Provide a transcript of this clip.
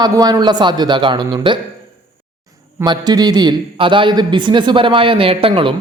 ആകുവാനുള്ള സാധ്യത കാണുന്നുണ്ട്. മറ്റു രീതിയിൽ, അതായത് ബിസിനസ് പരമായ നേട്ടങ്ങളും.